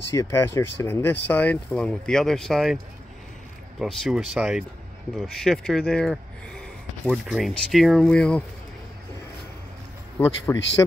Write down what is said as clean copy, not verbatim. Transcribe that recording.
See a passenger sit on this side along with the other side. Little suicide little shifter there. Wood grain steering wheel. Looks pretty simple.